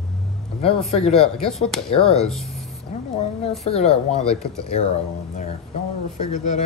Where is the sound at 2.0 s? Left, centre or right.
Centre.